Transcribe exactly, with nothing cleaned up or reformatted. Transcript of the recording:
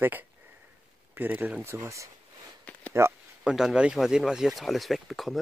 Weg. Bierdeckel und sowas. Ja, und dann werde ich mal sehen, was ich jetzt noch alles wegbekomme.